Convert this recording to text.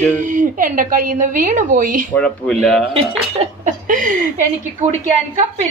എന്റെ കയ്യിൽ നിന്ന് വീണുപോയി. കുഴപ്പമില്ല. എനിക്ക് കുടിക്കാൻ കപ്പില്ല.